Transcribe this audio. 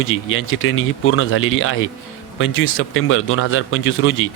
रोजी यांची ट्रेनिंग ही पूर्ण झालेली आहे. 25 सप्टेंबर 2025 रोजी.